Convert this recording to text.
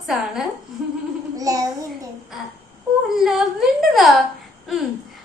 ആണ്. ലവിന്റെ. ഓ, ലവിന്റെതാ.